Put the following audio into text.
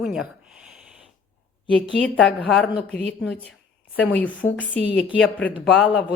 Які так гарно квітнуть. Це мої фуксії, які я придбала.